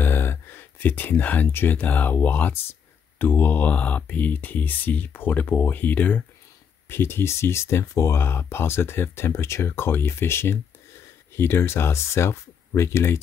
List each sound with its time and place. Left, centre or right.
0.0 s speech: left
6.9 s speech: left